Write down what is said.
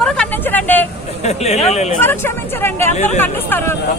ఎవరు ఖండించరండి, ఎవరు క్షమించరండి, అందరూ ఖండిస్తారు.